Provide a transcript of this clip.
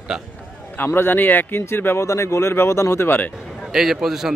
আমরা জানি 1 ইঞ্চির ব্যবধানে গোলের ব্যবধান হতে পারে। এই যে পজিশন।